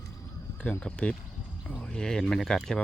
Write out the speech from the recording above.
เครื่องกระพริบโอเคเห็นบรรยากาศแค่